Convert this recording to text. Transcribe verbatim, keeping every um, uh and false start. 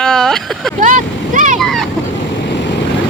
Two, three.